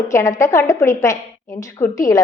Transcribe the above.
கிணத்தை கண்டுபிடிப்பேன் என்று குட்டி.